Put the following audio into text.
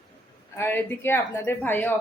আর এদিকে আপনাদের ভাইয়া।